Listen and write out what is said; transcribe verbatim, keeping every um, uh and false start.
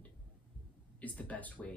Is the best way.